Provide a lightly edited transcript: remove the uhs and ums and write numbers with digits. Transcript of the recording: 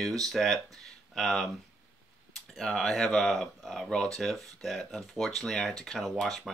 News that I have a relative that unfortunately I had to kind of wash my